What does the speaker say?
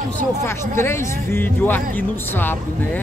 O senhor faz 3 vídeos aqui no sábado, né?